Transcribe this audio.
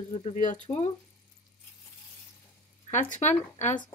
لوبیاتون حتما از.